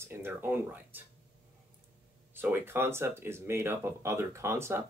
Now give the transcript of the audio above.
In their own right. So a concept is made up of other concepts.